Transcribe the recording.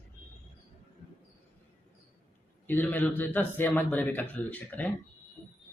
ಇದ್ರ ಮೇಲೂ ಸಹಿತ ಸೇಮ್ ಆಗಿ ಬರೀಬೇಕಾಗ್ತದೆ ವೀಕ್ಷಕರೇ.